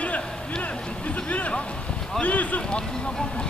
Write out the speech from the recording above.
Yürü Yusuf, yürü. Yürü Yusuf.